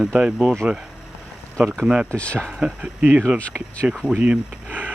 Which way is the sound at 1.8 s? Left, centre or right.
Centre.